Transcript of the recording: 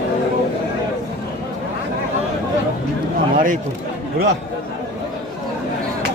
Marĩ tô. Bura.